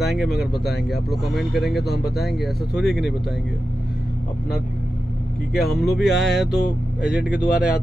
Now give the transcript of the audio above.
बताएंगे मगर बताएंगे। आप लोग कमेंट करेंगे तो हम बताएंगे, ऐसा थोड़ी है कि नहीं बताएंगे अपना, ठीक है। हम लोग भी आए हैं तो एजेंट के द्वारा।